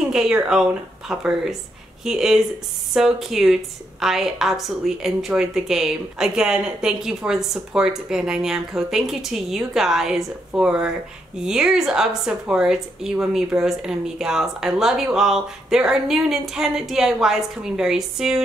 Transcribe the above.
Can get your own puppers. He is so cute. I absolutely enjoyed the game. Again, thank you for the support, Bandai Namco. Thank you to you guys for years of support, you Amiibros and Amigals. I love you all. There are new Nintendo DIYs coming very soon.